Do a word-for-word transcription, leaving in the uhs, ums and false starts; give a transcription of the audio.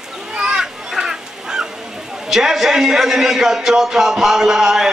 जैसे ही रजनी का चौथा भाग लगाए।